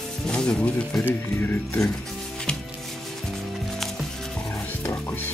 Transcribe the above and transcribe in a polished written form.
Треба буде перевірити. Ось так ось.